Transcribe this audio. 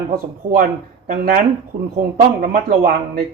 พอสมควร ดังนั้นคุณคงต้องระมัดระวังใน